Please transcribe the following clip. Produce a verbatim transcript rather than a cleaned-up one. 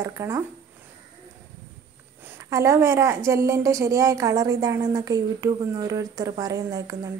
ചേർക്കണം. അലോവേര ജെല്ലിന്റെ ശരിയായ കളർ ഇതാണെന്നൊക്കെ യൂട്യൂബിൽ നിന്ന് ഓരോരുത്തർ പറയുന്ന കേൾക്കുന്നുണ്ട്.